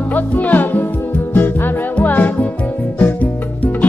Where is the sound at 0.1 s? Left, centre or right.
Left.